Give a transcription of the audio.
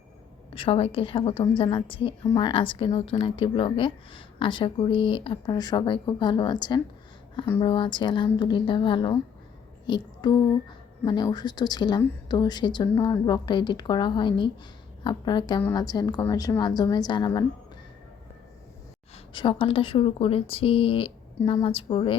সবাইকে স্বাগতম জানাচ্ছি আমার আজকে নতুন একটি ব্লগে। আশা করি আপনারা সবাই খুব ভালো আছেন, আমরাও আছি আলহামদুলিল্লাহ ভালো। একটু অসুস্থ ছিলাম, তো সেজন্য আর ব্লগটা এডিট করা হয়নি। আপনারা কেমন আছেন কমেন্টের মাধ্যমে জানাবেন। সকালটা শুরু করেছি নামাজ পড়ে।